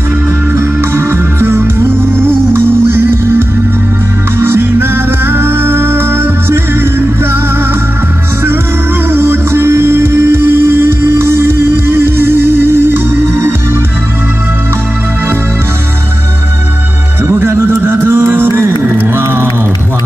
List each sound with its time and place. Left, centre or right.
0.6 s music: right
9.1 s music: right
17.3 s music: right
18.5 s music: right